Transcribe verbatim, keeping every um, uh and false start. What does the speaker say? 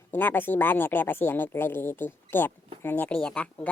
એના પછી બહાર નીકળ્યા પછી અમે લઈ લીધી હતી કેપ અને નીકળી હતા.